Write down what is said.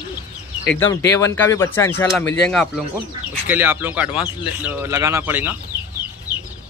एकदम day one का भी बच्चा इंशाल्लाह मिल जाएगा आप लोगों को। उसके लिए आप लोगों को एडवांस लगाना पड़ेगा।